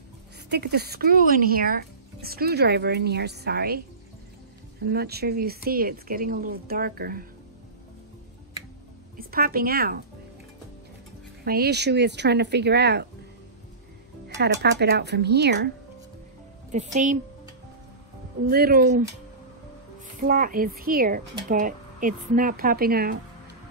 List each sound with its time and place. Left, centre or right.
0.5 s speech: right
4.8 s speech: right
9.1 s a woman's voice: right
11.4 s speech: right
14.3 s speech: right
16.7 s a woman's voice: right
18.5 s speech: right
20.2 s speech: right